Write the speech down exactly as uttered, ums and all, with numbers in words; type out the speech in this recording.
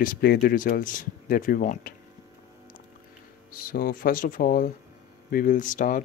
Display the results that we want. So first of all, we will start.